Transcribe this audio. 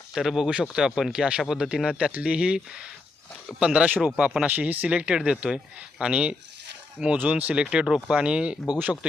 तर बघू शकतो आपण की अशा पद्धतीनं त्यातलीही 1500 रोपं आपण अशी ही सिलेक्टेड देतो आहे आणि मोजून सिलेक्टेड रोपं. आणि बघू शकतो.